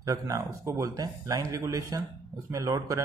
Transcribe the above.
रखना, उसको बोलते हैं लाइन रेगुलेशन। उसमें लोड करंट।